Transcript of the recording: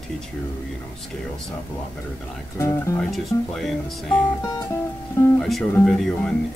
Teach you, you know, scale stuff a lot better than I could. I just play in the same. I showed a video in